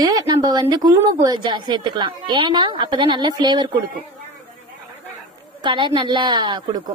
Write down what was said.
நம்ம வந்து குங்குமப்பூ சேர்த்துக்கலாம். ஏன்னா அப்பதான் நல்ல ஃபிளேவர் கொடுக்கும், கலர் நல்லா கொடுக்கும்.